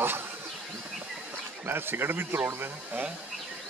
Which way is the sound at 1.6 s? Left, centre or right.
Right.